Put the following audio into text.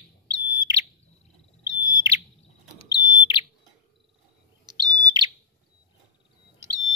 (no speech)